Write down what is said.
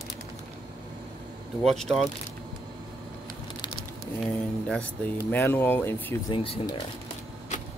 The Watchdog, and that's the manual and few things in there.